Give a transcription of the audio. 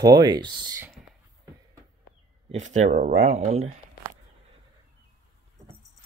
Toys. If they're around.